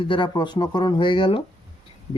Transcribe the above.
দ্বারা প্রশ্নকরণ হয়ে গেল।